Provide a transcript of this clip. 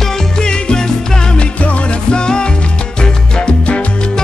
Contigo está mi corazón.